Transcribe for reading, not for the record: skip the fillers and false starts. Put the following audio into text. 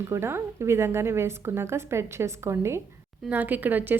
కూడా ఈ విధంగానే వేసుకున్నాక స్ప్రెడ్ చేసుకోండి. నాకు ఇక్కడ వచ్చేసి.